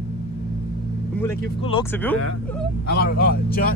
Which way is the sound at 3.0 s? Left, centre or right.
Left.